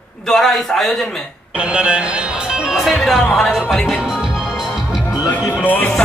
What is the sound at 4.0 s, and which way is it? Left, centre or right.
Music, centre.